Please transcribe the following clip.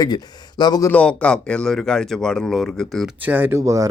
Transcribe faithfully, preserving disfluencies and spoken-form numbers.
നമുക്ക് നോക്കാം എന്നൊരു കാഴ്ചപ്പാടുള്ളവർക്ക് തീർച്ചയായിട്ടും ഉപകാരം.